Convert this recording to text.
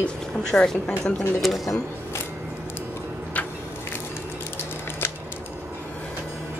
I'm sure I can find something to do with them.